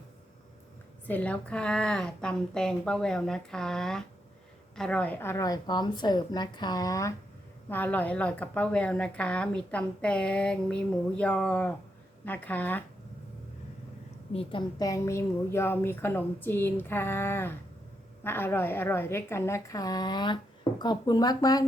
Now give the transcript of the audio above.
เสร็จแล้วค่ะตำแตงป้าแววนะคะ อร่อยอร่อยพร้อมเสิร์ฟนะคะ มาอร่อยอร่อยกับป้าแววนะคะ มีตำแตง มีหมูยอนะคะ มีตำแตง มีหมูยอ มีขนมจีนค่ะ มาอร่อยอร่อยด้วยกันนะคะ ขอบคุณมากๆ